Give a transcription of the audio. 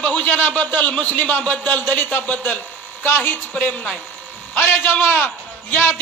बहुजनाबद्दल, मुस्लिमाबद्दल, दलिताबद्दल काहीच प्रेम नाही. अरे, जेव्हा या